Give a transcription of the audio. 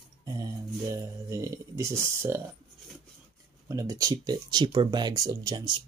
And this is one of the cheaper bags of